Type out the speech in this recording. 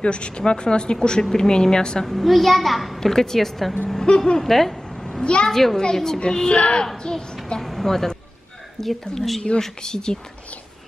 Лепешечки. Макс у нас не кушает пельмени, мясо. Ну я да. Только тесто. Да? Я сделаю я тебе. Тесто. Вот он. Где там наш ежик сидит?